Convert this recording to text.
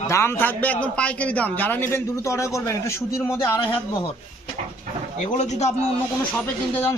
দাম থাকবে একদম পাইকারি দাম, যারা নেবেন দ্রুত অর্ডার করবেন। এটা সুতির মধ্যে 2.5 হাত বহর। এগুলো যদি আপনি অন্য কোনো শপে কিনতে যান।